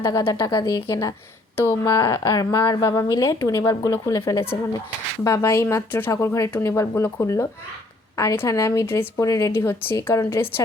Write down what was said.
গাদা টাকা দিয়ে কেনা। তো মা আর বাবা মিলে টুনি বাল্বগুলো খুলে ফেলেছে, মানে বাবা এই মাত্র ঠাকুর ঘরে টুনি বাল্বগুলো খুললো। আর এখানে আমি ড্রেস পরে রেডি হচ্ছি, কারণ ড্রেস ছাড়া।